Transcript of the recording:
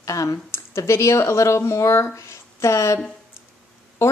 the video a little more. The